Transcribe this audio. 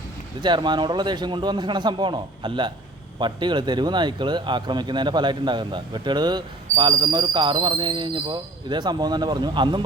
ഇത് ചെയർമാനോടുള്ള ദേഷ്യം കൊണ്ട് വന്നിരിക്കണ സംഭവമാണോ? അല്ല. പട്ടികൾ, തെരുവ് നായ്ക്കൾ ആക്രമിക്കുന്നതിന്റെ ഫലമായിട്ടുണ്ടാകുന്നതാണ്. വെട്ടുകടവ് പാലത്തുമ്മ ഒരു കാറ് മറിഞ്ഞു കഴിഞ്ഞപ്പോൾ ഇതേ സംഭവം തന്നെ പറഞ്ഞു. അന്നും.